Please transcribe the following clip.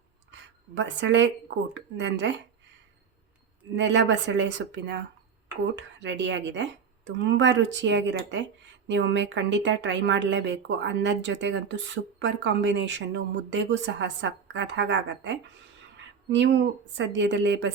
ಬಸಳೆ ಕೂಟ್, ಅಂದರೆ ನೆಲ ಬಸಳೆ ಸೊಪ್ಪಿನ ಕೂಟ್ ರೆಡಿಯಾಗಿದೆ. ತುಂಬ ರುಚಿಯಾಗಿರುತ್ತೆ. ನೀವೊಮ್ಮೆ ಖಂಡಿತ ಟ್ರೈ ಮಾಡಲೇಬೇಕು. ಅನ್ನದ ಜೊತೆಗಂತೂ ಸೂಪರ್ ಕಾಂಬಿನೇಷನ್ನು, ಮುದ್ದೆಗೂ ಸಹ ಸಖತ್ತಾಗತ್ತೆ. ನೀವು ಸದ್ಯದಲ್ಲೇ.